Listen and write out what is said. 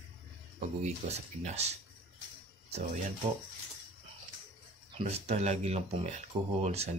Pag-uwi ko sa Pinas. So, yan po. Basta lagi lang po may alcohol.